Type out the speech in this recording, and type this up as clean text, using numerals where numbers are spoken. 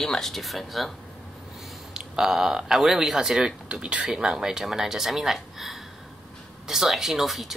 Much difference, huh? I wouldn't really consider it to be trademarked by Gemini Jets. I mean, like, there's not actually no feature.